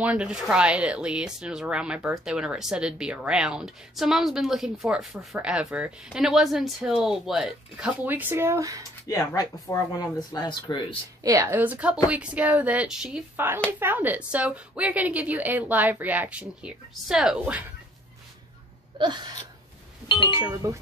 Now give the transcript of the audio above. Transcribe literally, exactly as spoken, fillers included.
Wanted to try it at least, and it was around my birthday whenever it said it'd be around. So Mom's been looking for it for forever, and it wasn't until, what, a couple weeks ago? Yeah, right before I went on this last cruise. Yeah, it was a couple weeks ago that she finally found it. So we are gonna give you a live reaction here. So, ugh, make sure we're both